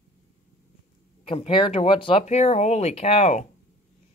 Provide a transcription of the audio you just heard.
Compared to what's up here, holy cow.